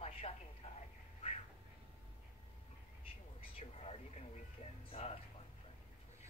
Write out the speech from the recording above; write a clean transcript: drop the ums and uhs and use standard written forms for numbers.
My shucking time. She works too hard, even weekends. Ah, that's fine, Frankie.